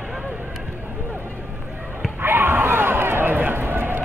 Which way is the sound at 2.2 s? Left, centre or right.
Right.